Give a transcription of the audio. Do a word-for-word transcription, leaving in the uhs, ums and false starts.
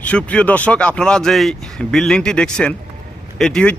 সুপ্রিয় দর্শক, আপনারা যেই বিল্ডিংটি দেখছেন এটি।